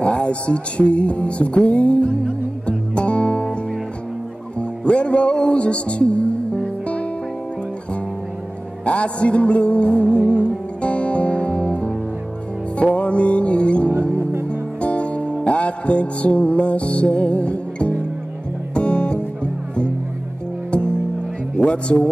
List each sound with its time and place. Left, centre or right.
0.0 s music: left
4.6 s music: left
8.8 s music: left